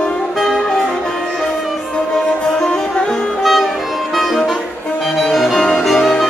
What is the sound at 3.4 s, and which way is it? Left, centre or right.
Music, centre.